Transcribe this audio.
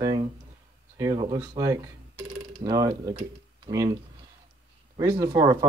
Thing. So here's what it looks like. No, I mean, reason for a